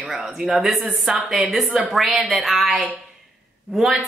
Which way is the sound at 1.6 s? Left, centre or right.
Right.